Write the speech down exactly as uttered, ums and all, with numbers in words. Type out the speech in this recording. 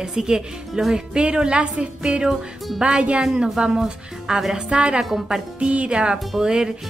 Así que los espero, las espero, vayan, nos vamos a abrazar, a compartir, a poder.